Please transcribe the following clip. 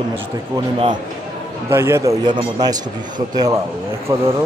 Među tajkunima da jede u jednom od najskupljih hotela u Ekvadoru.